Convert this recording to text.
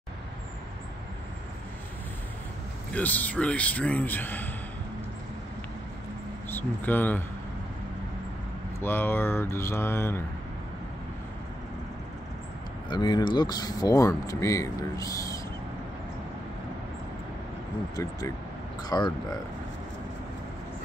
This is really strange. Some kind of flower design, or I mean, it looks formed to me. I don't think they carved that.